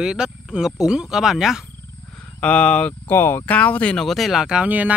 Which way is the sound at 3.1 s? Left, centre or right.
Left.